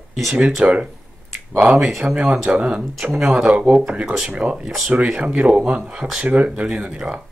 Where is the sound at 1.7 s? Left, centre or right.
Centre; by 4.5 s right.